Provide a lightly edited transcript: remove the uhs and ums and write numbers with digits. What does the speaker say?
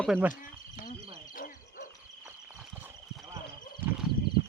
เป็นไหม